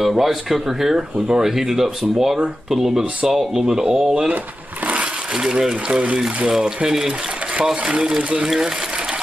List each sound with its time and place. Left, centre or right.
0.0 s speech: centre
5.3 s speech: centre
5.9 s speech: right
6.1 s speech: centre
8.2 s speech: right